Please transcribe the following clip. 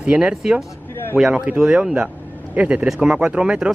100 hercios, cuya longitud de onda es de 3,4 metros.